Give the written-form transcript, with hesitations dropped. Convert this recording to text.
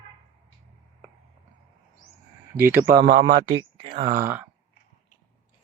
Dito pa mga kamatik,